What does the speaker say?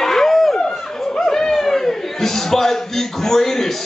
This is by the greatest.